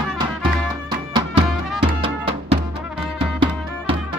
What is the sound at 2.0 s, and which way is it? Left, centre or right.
Music, centre.